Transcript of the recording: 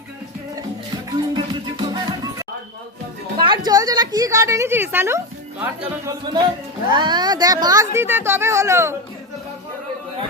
কাঠ জ্বলছে না, কি কাঠ এনেছিস সানু? কাঠ কেন জ্বলবে না? হ্যাঁ, দেখ বাঁশ দিতে তবে হলো।